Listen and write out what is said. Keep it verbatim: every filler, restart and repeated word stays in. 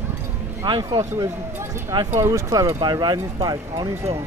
I thought it was I thought it was clever by riding his bike on his own.